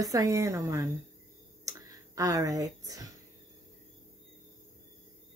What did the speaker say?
Song, you know, man. Alright.